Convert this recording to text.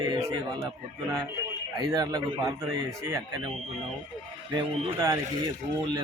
చేసి మళ్ళీ పొద్దున 5 గంటలకు ప్రార్థన చేసి అక్కడనే ఉంటున్నాము. మేము ఉండటానికి రూములు.